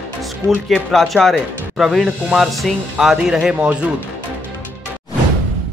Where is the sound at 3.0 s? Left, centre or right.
Centre.